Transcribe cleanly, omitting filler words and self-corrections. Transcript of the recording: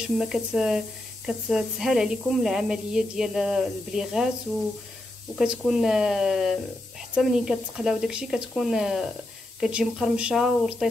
ما كتسهل عليكم العملية ديال البليغات، وكتكون حتى منين كتقلاو داكشي كتكون كتجي مقرمشه ورطيطه.